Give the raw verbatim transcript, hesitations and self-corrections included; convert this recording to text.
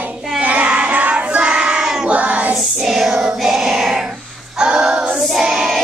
That our flag was still there. Oh, say.